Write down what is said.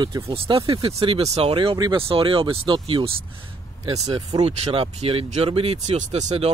Beautiful stuff. If it's Ribes aureum, Ribes aureum is not used as a fruit shrub here in Germany. It's used as an